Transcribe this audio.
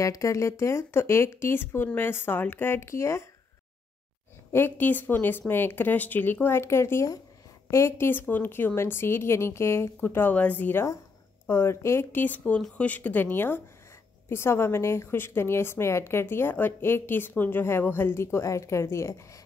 Add कर लेते हैं। तो 1 टीस्पून मैं सॉल्ट का ऐड किया है, 1 टीस्पून इसमें क्रश चिली को ऐड कर दिया है, 1 teaspoon cumin seed यानी कि कुटा हुआ ज़ीरा और 1 टीस्पून खुश्क धनिया पिसा हुआ मैंने खुश्क धनिया इसमें ऐड कर दिया और 1 टीस्पून जो है वो हल्दी को ऐड कर दिया है।